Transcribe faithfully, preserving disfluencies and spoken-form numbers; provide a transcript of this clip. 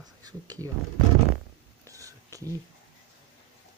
Isso aqui, ó. Isso aqui.